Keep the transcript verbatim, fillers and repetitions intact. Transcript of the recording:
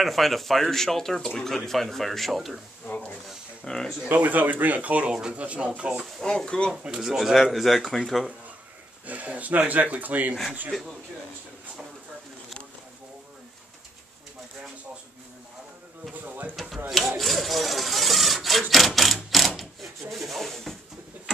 To find a fire shelter, but we couldn't find a fire shelter. Okay. All right. But we thought we'd bring a coat over. That's an old coat. Oh, cool. Is, We can throw is that is that clean coat? It's not exactly clean. As a little kid, I used to, whenever carpenters were working, I'd go over and my grandma's house would be remodeled. What a life of crime. Yeah, I did. I was trying to help them.